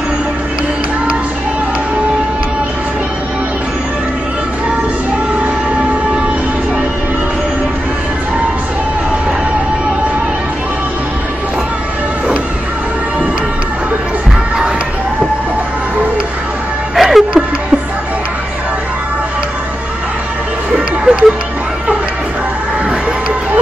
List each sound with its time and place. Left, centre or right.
16.9 s music: centre
20.7 s music: centre